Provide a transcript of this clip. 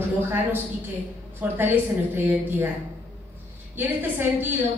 Riojanos y que fortalece nuestra identidad. Y en este sentido,